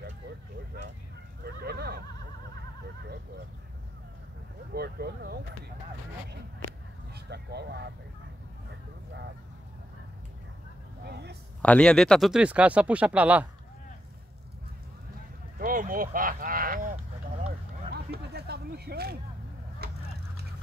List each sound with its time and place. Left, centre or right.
1.4 s a sound: right
4.7 s speech: right
7.2 s speech: right
11.1 s speech: right
11.6 s speech: centre
15.6 s a sound: right